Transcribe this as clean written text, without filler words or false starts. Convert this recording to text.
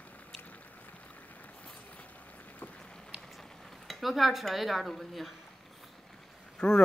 肉片吃了一点都不腻。是不是？